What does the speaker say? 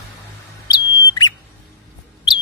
(no speech)